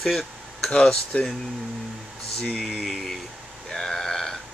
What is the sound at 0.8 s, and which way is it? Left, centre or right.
Speech, centre.